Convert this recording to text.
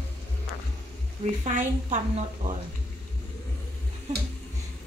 Refined palm nut oil.